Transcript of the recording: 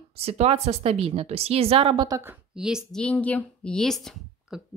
Ситуация стабильна, то есть есть заработок, есть деньги, есть